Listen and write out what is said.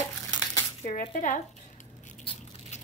You rip it up.